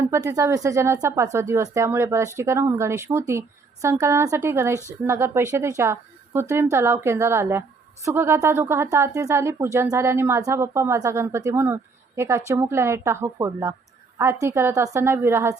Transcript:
गणपतीचा विसर्जनाचा पाचवा दिवस, त्यामुळे बऱ्याच ठिकाणाहून गणेश मूर्ती संकलनासाठी गणेश नगर परिषदेच्या कृत्रिम तलाव केंद्रावर आल्या. सुखकर्ता दुःखहर्ता आरती झाली, पूजन झाले आणि माझा बाप्पा माझा गणपती म्हणून एका चिमुकल्याने टाहो फोडला. आरती करत असताना विरहाचे.